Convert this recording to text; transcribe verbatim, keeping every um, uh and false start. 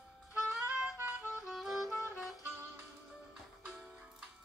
(no speech)